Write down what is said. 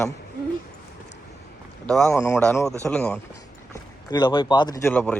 கிட்ட வாங்க, உங்களோட அனுபவத்தை சொல்லுங்க. கீழே போய் பார்த்துட்டு சொல்ல போகிறீங்க.